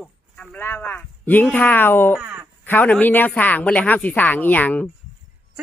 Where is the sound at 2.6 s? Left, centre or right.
Left.